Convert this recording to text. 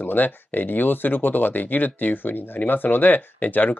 もね、利用することができるっていう風になりますので、JAL